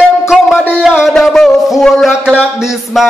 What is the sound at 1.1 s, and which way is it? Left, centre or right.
Speech, centre.